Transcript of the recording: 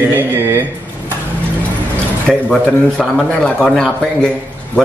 Nggih. Dek mboten slamet lakone apik nggih.